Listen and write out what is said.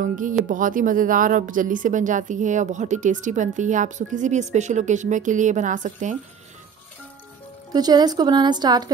ये बहुत ही मज़ेदार और जल्दी से बन जाती है और बहुत ही टेस्टी बनती है। आप किसी भी स्पेशल ओकेजन के लिए बना सकते हैं। तो चलिए इसको बनाना स्टार्ट।